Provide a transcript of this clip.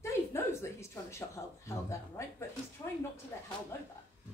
Dave knows that he's trying to shut Hal down, right? But he's trying not to let Hal know that.